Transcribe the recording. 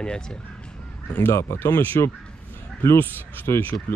Занятия. Да, потом еще плюс, что еще плюс?